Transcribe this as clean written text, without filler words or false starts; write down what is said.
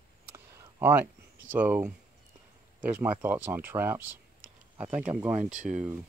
All right, so there's my thoughts on traps. I think I'm going to